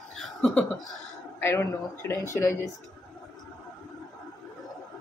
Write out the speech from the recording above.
I don't know. Should I just?